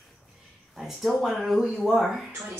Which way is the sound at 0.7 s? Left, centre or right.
Centre.